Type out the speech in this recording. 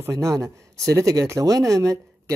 هنا سألته قالت له وين أمل؟